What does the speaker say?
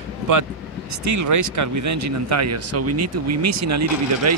But still race car with engine and tires. So we missing a little bit of base.